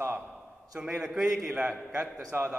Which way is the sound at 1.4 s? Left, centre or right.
Centre.